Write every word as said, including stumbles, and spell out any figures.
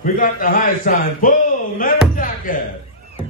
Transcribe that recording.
We got the high sign, full metal jacket.